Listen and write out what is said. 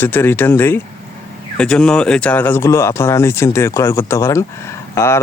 Return দেই। এই জন্য এই চারা গাছগুলো আপনারা নিশ্চিন্তে ক্রয় করতে পারেন। আর।